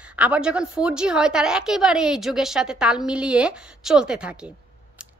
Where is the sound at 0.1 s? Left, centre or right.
Centre.